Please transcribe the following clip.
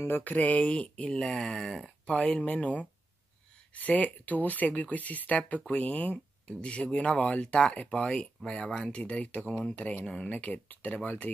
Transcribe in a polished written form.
Quando crei poi il menu, se tu segui questi step qui, li segui una volta e poi vai avanti dritto come un treno, non è che tutte le volte.